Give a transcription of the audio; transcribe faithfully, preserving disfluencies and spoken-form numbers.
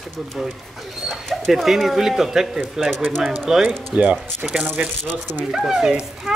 A good boy. The thing is really protective, like with my employee. Yeah. He cannot get close to me because he.